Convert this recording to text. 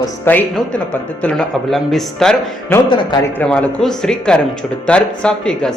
వస్తాయి. నూతన పద్ధతులను అవలంబిస్తారు. నూతన కార్యక్రమాలకు శ్రీకారం చుడతారు. సాఫీగా.